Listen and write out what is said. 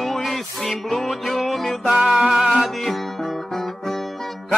E símbolo de humildade.